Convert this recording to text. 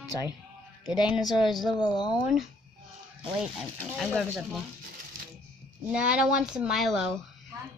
Sorry. The dinosaurs live alone. Wait, I'm going for something. No, I don't want some Milo.